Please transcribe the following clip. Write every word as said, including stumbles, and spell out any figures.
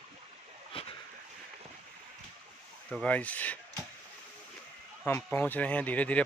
तो गाइस हम पहुंच रहे हैं धीरे धीरे।